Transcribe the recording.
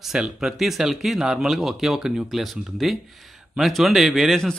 cell. ప్రతి సెల్కి నార్మల్గా ఒకే ఒక న్యూక్లియస్ ఉంటుంది. మనకి చూడండి వేరియేషన్స్.